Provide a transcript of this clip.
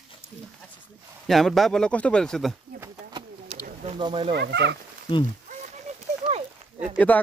यहाँ हाम्रो बाबुहरूलाई कस्तो भइरहेको छ त? एकदम रमाइलो भएको छ। यता।